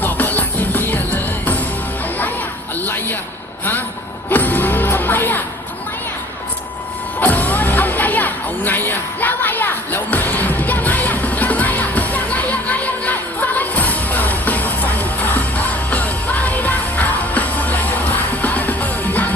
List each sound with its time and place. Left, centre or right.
0.0 s music: left
2.8 s a sound: left
4.3 s music: left
7.2 s music: left